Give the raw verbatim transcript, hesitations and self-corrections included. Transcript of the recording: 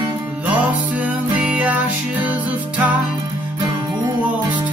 Lost in the ashes of time, who was